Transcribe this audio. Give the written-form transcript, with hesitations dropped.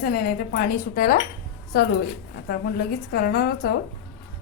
नाही, नाही तर पाणी सुटायला चालू होईल. आता आपण लगेच करणारच आहोत.